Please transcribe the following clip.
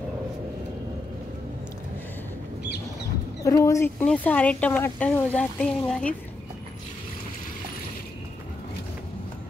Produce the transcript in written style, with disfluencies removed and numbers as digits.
रोज़ इतने सारे टमाटर हो जाते हैं गाइस।